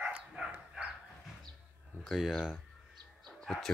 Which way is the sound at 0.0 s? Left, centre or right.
Right.